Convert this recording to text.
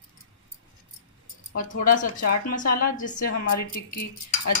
और थोड़ा सा चाट मसाला, जिससे हमारी टिक्की।